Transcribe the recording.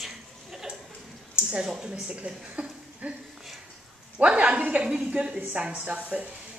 He says optimistically. One day I'm going to get really good at this sound stuff, but